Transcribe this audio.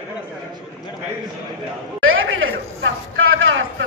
ఏమీ లేదు, పక్కాగా వస్తుంది.